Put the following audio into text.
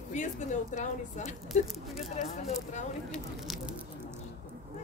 Вие сте неутрални са. Вие трябва да сте неутрални.